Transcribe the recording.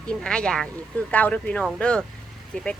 กินหาอยากอีกคือเก่าเด้อพี่น้องเด้อสิไป